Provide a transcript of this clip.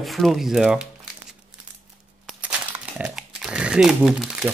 Florizarre. Très beau booster.